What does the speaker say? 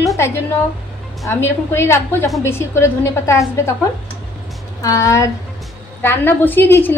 তাই জন্য আমি এরকম করেই রাখবো, যখন বেশি করে ধনে পাতা আসবে তখন। আর রান্না বসিয়ে দিয়েছিলাম।